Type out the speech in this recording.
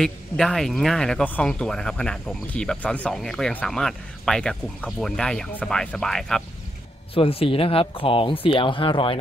ลิกได้ง่ายแล้วก็คล่องตัวนะครับ ขนาดผมขี่แบบซ้อน2เนี่ยก็ยังสามารถไปกับกลุ่มขบวนได้อย่างสบายๆครับ ส่วนสีนะครับของ CL 500